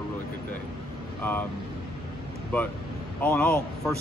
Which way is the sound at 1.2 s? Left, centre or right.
Centre.